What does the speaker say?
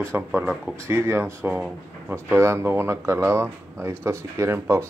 Usan para la coccidia, so me estoy dando una calada. Ahí está, si quieren pausar.